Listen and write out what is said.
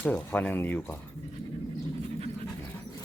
화낸 이유가.